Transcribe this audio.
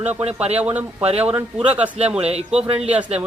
पूर्णपणे पर्यावरण पूरक असल्यामुळे, इको फ्रेंडली असल्यामुळे.